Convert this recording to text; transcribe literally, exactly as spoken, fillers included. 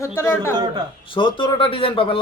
সতেরোটা। সতেরোটা ডিজাইন পাবেন।